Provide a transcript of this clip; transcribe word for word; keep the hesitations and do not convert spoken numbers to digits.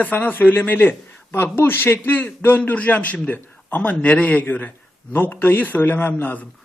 Sana söylemeli. Bak bu şekli döndüreceğim şimdi. Ama nereye göre? Noktayı söylemem lazım.